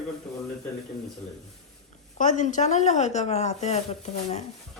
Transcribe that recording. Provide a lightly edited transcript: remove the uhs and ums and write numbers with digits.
করতে বললে তাহলে কেমনে চালাইবে? কয়দিন চালাইলে হয়তো আবার হাতে আর করতে পারে।